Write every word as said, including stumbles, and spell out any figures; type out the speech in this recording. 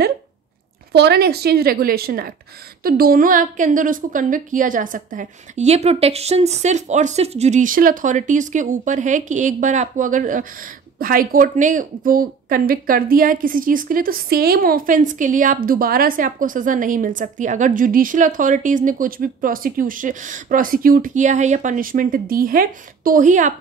Foreign exchange regulation act, तो दोनों act के अंदर उसको कन्विक्ट किया जा सकता है। ये प्रोटेक्शन सिर्फ और सिर्फ जुडिशियल अथॉरिटीज़ के ऊपर है कि एक बार आपको अगर हाई कोर्ट ने वो कन्विक्ट कर दिया है किसी चीज़ के लिए, तो सेम ऑफेंस के लिए आप दोबारा से आपको सज़ा नहीं मिल सकती। अगर जुडिशियल अथॉरिटीज़ ने कुछ भी प्रोसिक्यूशन प्रोसिक्यूट किया है या पनिशमेंट दी है तो ही आप।